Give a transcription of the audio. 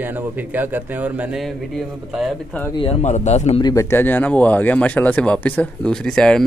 है ना वो फिर क्या करते हैं। और मैंने वीडियो में बताया भी था कि यार हमारा 10 नंबरी बच्चा जो है ना वो आ गया माशाल्लाह से वापस दूसरी साइड में।